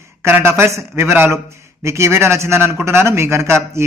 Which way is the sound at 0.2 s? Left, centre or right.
Right.